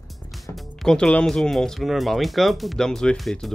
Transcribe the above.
Controlamos um monstro normal em campo, damos o efeito do